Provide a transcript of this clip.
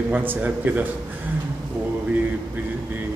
المهندس ايهاب كده.